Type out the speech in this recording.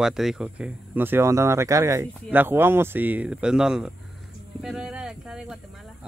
Te dijo que nos iba a mandar una recarga y la jugamos y después no. Pero era de acá de Guatemala.